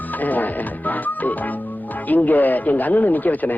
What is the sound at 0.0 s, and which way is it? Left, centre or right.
Music, left.